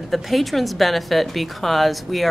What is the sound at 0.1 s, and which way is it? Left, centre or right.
Speech, centre.